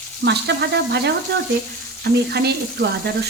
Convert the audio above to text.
মাছটা ভাজা ভাজা হতে হতে আমি এখানে একটু আদা রসুন।